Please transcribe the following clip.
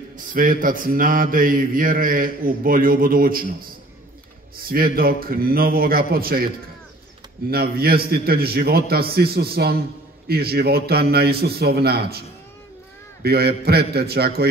Svetac nade i vjere u bolju budućnost, svjedok novoga početka, navjestitelj života s Isusom i života na Isusov način. Bio je preteča koji